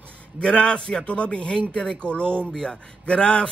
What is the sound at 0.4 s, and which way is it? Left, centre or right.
A man's voice, left.